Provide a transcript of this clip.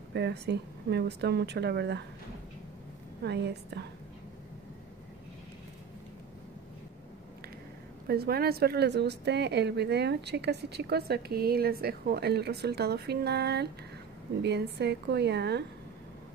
Pero sí, me gustó mucho la verdad. Ahí está. Pues bueno, espero les guste el video, chicas y chicos. Aquí les dejo el resultado final, bien seco ya.